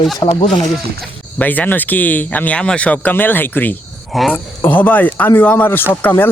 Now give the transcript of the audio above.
এই শালা বোঝা না গেছি। ভাই জানোস কি, আমি আমার সব কাম এলহাই করি। হ ভাই, আমিও আমার সব কাম।